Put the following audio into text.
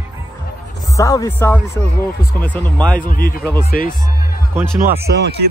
Salve, salve, seus loucos! Começando mais um vídeo pra vocês. Continuação aqui.